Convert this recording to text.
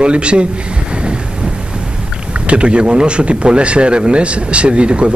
Πρόληψη και το γεγονός ότι πολλές έρευνες σε.